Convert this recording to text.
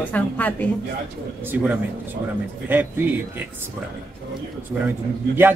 Sono happy. Sicuramente, sicuramente. Happy, che sicuramente. Sicuramente un viaggio.